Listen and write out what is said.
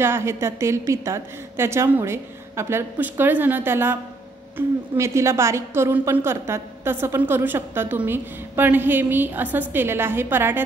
आहेत त्या तेल पितात, त्याच्यामुळे आपल्याला पुष्कळ जणं त्याला मेथीला बारीक करून पण करतात, तसं पण करू शकता तुम्ही, पण हे मी असंच केलेलं आहे. पराठ्यात.